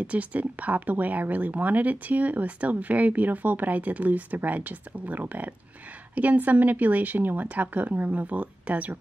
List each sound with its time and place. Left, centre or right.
0.0 s speech: right